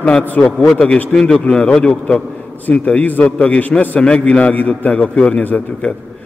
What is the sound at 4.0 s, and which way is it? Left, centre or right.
A man's voice, left.